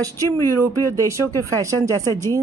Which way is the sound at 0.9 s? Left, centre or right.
Centre.